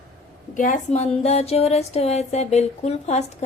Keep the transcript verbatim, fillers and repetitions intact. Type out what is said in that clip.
Gas मंद आचेवरच ठेवायचा आहे, बिलकुल फास्ट.